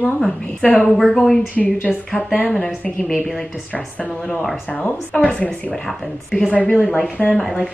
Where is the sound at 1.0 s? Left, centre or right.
Centre.